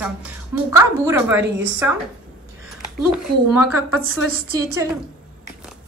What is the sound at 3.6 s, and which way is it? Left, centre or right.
A woman's voice, centre.